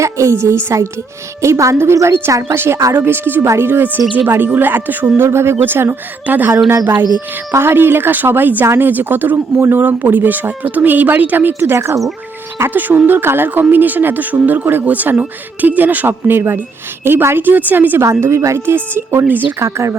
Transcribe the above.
এই যে এই সাইডে এই বান্ধবীর বাড়ির চারপাশে আরও বেশ কিছু বাড়ি রয়েছে, যে বাড়িগুলো এত সুন্দরভাবে গোছানো তা ধারণার বাইরে। পাহাড়ি এলাকা সবাই জানে যে কত মনোরম পরিবেশ হয়। প্রথমে এই বাড়িটা আমি একটু দেখাবো। এত সুন্দর কালার কম্বিনেশন, এত সুন্দর করে গোছানো, ঠিক যেন স্বপ্নের বাড়ি। এই বাড়িটি হচ্ছে আমি যে বান্ধবীর বাড়িতে এসেছি ওর নিজের কাকার বাড়ি।